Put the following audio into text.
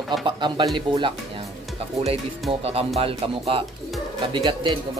Kambal ni Bulak. Yan. Kakulay mismo, kakambal, kamuka, kabigat din.